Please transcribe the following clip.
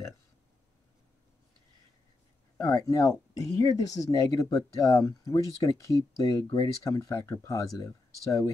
All right, now here this is negative, but we're just going to keep the greatest common factor positive. So we